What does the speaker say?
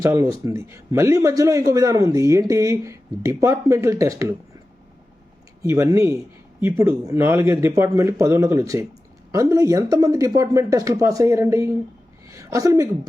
వస్తుంది. మళ్ళీ మధ్యలో ఇంకో విధానం ఉంది. ఏంటి? డిపార్ట్మెంటల్ టెస్టులు. ఇవన్నీ ఇప్పుడు 4-5 డిపార్ట్మెంట్లకు పదోన్నతులు వచ్చాయి. అందులో ఎంతమంది డిపార్ట్మెంట్ టెస్టులు పాస్ అయ్యారండి? అసలు మీకు